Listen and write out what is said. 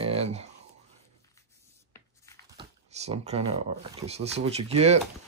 And some kind of art. Okay, so this is what you get.